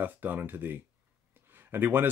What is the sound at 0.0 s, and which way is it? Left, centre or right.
Speech, right.